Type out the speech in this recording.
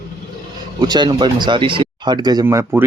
ઊંચાઈ લંબાઈમાં સારી છે. હાડ ગજબમાં પૂરી.